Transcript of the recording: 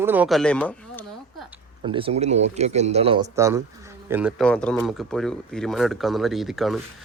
കൂടി നോക്കല്ലേ അമ്മ? 2 ദിവസം കൂടി നോക്കിയൊക്കെ എന്താണ് അവസ്ഥ എന്ന്, എന്നിട്ട് മാത്രം നമുക്കിപ്പോൾ ഒരു തീരുമാനം എടുക്കാന്നുള്ള രീതിക്കാണ്.